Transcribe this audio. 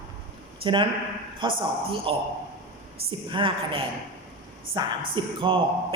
ฉะนั้นข้อสอบที่ออก 15 คะแนน 30 ข้อ